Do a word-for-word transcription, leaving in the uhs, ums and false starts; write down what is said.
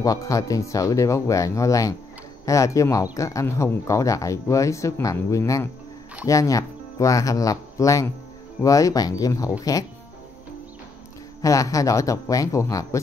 Vật thời tiền sử để bảo vệ ngôi làng, hay là chiêu mộ các anh hùng cổ đại với sức mạnh quyền năng, gia nhập và thành lập clan với bạn game thủ khác, hay là thay đổi tập quán phù hợp với.